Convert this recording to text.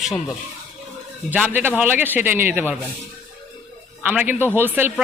সুন্দর, যার যেটা ভালো লাগে সেটাই নিয়ে নিতে পারবেন। আমরা কিন্তু হোলসেল।